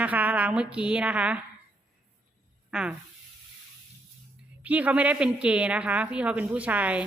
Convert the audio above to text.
นะคะล้างเมื่อกี้นะคะ พี่เขาไม่ได้เป็นเกย์นะคะ พี่เขาเป็นผู้ชาย